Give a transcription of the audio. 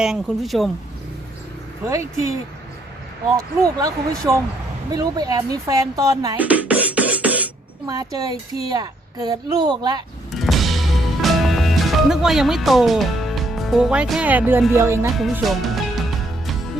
งคุณผู้ชม เผยอีกที ออกลูกแล้วคุณผู้ชม ไม่รู้ไปแอบมีแฟนตอนไหน มาเจออีกทีอ่ะ เกิดลูกแล้ว นึกว่ายังไม่โต ปลูกไว้แค่เดือนเดียวเองนะคุณผู้ชม